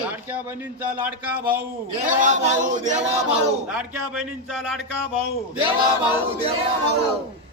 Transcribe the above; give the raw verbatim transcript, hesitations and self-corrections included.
लाडक्या बहिणींचा लाडका भाऊ. देवा भाऊ, देवा भाऊ. लाडक्या बहिणींचा लाडका भाऊ. देवा भाऊ, देवा भाऊ.